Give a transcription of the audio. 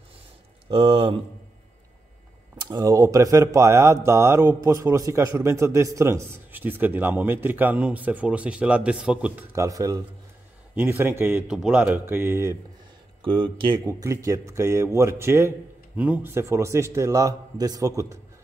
O prefer pe aia, dar o poți folosi ca șurbență de strâns. Știți că dinamometrica nu se folosește la desfăcut, că altfel, indiferent că e tubulară, că e cheie cu clichet, că e orice, nu se folosește la desfăcut.